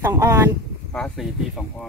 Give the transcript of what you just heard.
2 on พาร์ 4 ตี2 on.